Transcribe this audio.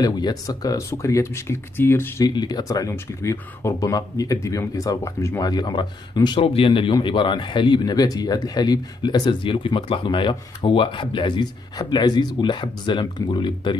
الحلويات، السكريات بشكل كثير، الشيء اللي كيأثر عليهم بشكل كبير وربما يؤدي بهم الإصابة بواحد المجموعة ديال الأمراض. المشروب ديالنا اليوم عبارة عن حليب نباتي. هذا الحليب الأساس ديالو كيف ما كتلاحظوا معايا هو حب العزيز، حب العزيز ولا حب الزلم كنقولوا ليه بالدارجة.